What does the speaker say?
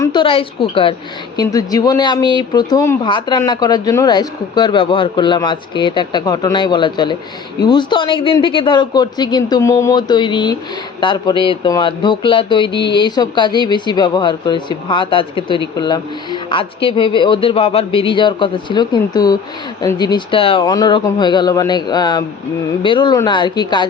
তো rice cooker, কিন্তু জীবনে আমি এই প্রথম ভাত রান্না করার জন্য রাইস কুকার ব্যবহার করলাম আজকে। এটা একটা ঘটনাই বলা চলে। ইউজ তো অনেক দিন থেকে ধরো করছি, কিন্তু মোমো তৈরি, তারপরে তোমার ধোকলা তৈরি, এইসব কাজেই বেশি ব্যবহার করেছি। ভাত আজকে তৈরি করলাম। আজকে ভেবে ওদের বাবার বেরিয়ে যাওয়ার কথা ছিল, কিন্তু জিনিসটা অন্যরকম হয়ে গেল, মানে বেরোলো না আর কি কাজ।